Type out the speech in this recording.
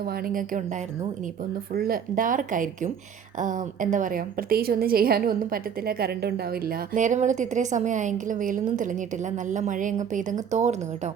Warning ഒക്കെ ഉണ്ടായിരുന്നു. ഇനിയിപ്പോൾ ഒന്ന് ഫുള്ള് ഡാർക്കായിരിക്കും. എന്താ പറയുക, പ്രത്യേകിച്ച് ഒന്നും ചെയ്യാനും ഒന്നും പറ്റത്തില്ല, കറണ്ട് ഉണ്ടാവില്ല. നേരം വെളുത്ത് ഇത്രയും സമയമായെങ്കിലും വെയിലൊന്നും തെളിഞ്ഞിട്ടില്ല. നല്ല മഴയങ്ങ് പെയ്തങ്ങ് തോർന്നു കേട്ടോ.